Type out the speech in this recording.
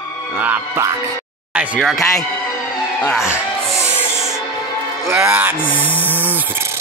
Ah, fuck. Guys, you okay? Ah.